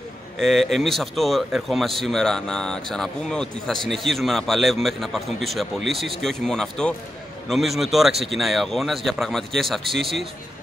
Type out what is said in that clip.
Εμείς αυτό ερχόμαστε σήμερα να ξαναπούμε, ότι θα συνεχίζουμε να παλεύουμε μέχρι να πάρθουν πίσω οι απολύσεις και όχι μόνο αυτό. Νομίζουμε τώρα ξεκινάει ο αγώνας για πραγματικές αυξήσεις.